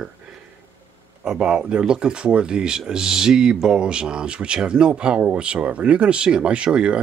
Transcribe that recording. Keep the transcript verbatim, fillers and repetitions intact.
About they're looking for these Z bosons, which have no power whatsoever. And you're gonna see them. I show you.